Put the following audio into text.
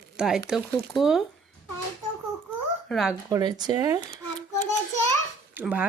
তাই তো খুকু। তাই তো খুকু। রাগ করেছে। রাগ করেছে। ভাত।